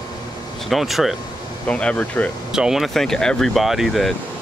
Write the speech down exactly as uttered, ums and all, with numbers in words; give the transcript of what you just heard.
So don't trip. Don't ever trip. So I wanna thank everybody that